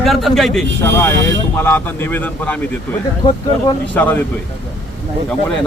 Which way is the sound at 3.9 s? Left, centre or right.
Centre.